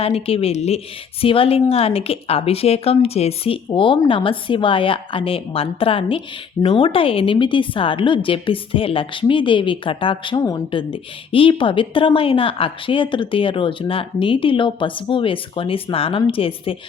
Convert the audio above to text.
వెళ్ళి శివలింగానికి అభిషేకం చేసి ఓం నమఃశివాయ అనే మంత్రాన్ని 108 సార్లు జపిస్తే లక్ష్మీదేవి కటాక్షం ఉంటుంది. ఈ పవిత్రమైన అక్షయ తృతీయ రోజున నీటిలో పసుపు వేసుకొని స్నానం చేస్తే.